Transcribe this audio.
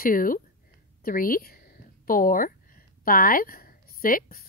2, 3, 4, 5, 6,